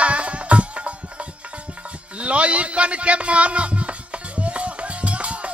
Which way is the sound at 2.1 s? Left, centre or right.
Right.